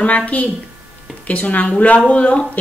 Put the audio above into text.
Aquí, que es un ángulo agudo,